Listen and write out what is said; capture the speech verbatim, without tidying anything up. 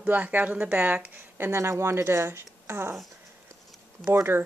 Black out in the back, and then I wanted a uh, border.